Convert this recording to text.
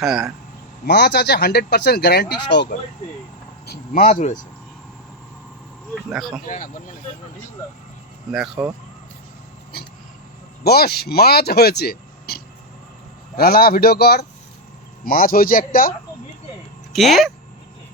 হ্যাঁ। মাছ আছে 100% গ্যারান্টি সহকারে মাছ রয়েছে। দেখো দেখো। বস, মাছ হয়েছে। রানা, ভিডিও কর। মাছ হয়েছে একটা। কি?